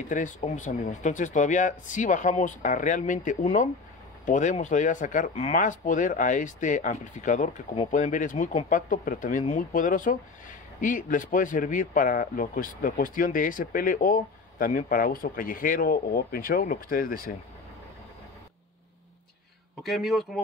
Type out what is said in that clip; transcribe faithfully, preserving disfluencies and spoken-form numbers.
Tres ohms, amigos. Entonces todavía si bajamos a realmente un ohm, podemos todavía sacar más poder a este amplificador, que como pueden ver es muy compacto, pero también muy poderoso, y les puede servir para lo, la cuestión de S P L o también para uso callejero o open show, lo que ustedes deseen. Ok, amigos, como